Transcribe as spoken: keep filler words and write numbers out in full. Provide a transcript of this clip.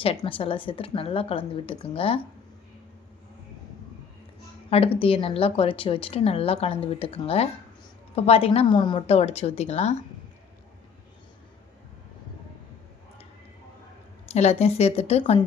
சட் மசாலா சேர்த்துட்டு நல்லா கலந்து விட்டுக்குங்க. அடுப்பு தீயை நல்லா குறைச்சி வச்சுட்டு நல்லா கலந்து விட்டுக்குங்க. இப்போ பார்த்திங்கன்னா மூணு முட்டை உடச்சி ஊற்றிக்கலாம். எல்லாத்தையும் சேர்த்துட்டு கொஞ்சம்.